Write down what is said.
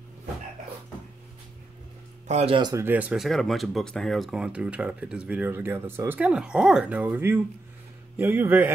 Apologize for the dead space. I got a bunch of books down here I was going through trying to put this video together. So it's kind of hard though. If you're very